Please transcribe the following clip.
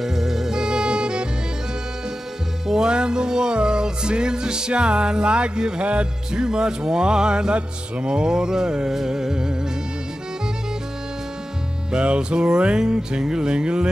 When the world seems to shine like you've had too much wine, that's amore. Bells will ring, ting-a-ling-a-ling.